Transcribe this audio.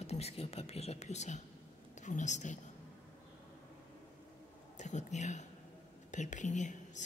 Fatimskiego papieża Piusa XII. Tego dnia w Pelplinie.